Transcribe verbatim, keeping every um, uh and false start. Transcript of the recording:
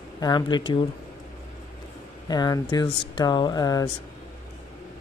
amplitude and this tau as.